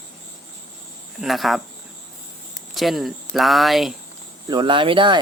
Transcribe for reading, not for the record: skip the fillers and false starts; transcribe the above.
นะครับ เช่น Line โหลด Line ไม่ได้